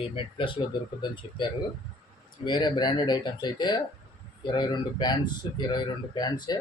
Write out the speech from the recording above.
మెడ్ప్లస్లో దొరుకుతుందని చెప్పారు. వేరే బ్రాండెడ్ ఐటమ్స్ అయితే 22 ప్యాంట్సే.